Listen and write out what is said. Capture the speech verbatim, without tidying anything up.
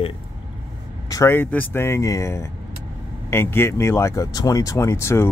Trade this thing in and get me like a twenty twenty-two.